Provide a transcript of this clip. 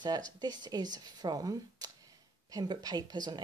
This is from Penbrooke Papers on